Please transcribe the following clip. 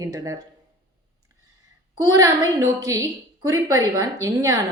கூறாமை நோக்கி குறிப்பறிவான் எஞ்ஞானம்.